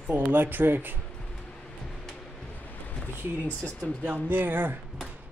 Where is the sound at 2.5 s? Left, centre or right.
Left.